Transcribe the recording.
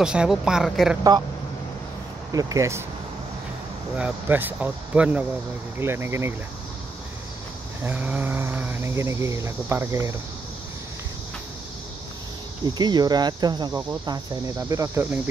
1000 parkir tok. Lho guys. Wabas outbound apa-apa iki lho ning kene iki lho. Nah, ning kene iki laku parkir. Iki ya ora adoh saka kota jane, tapi rada ning.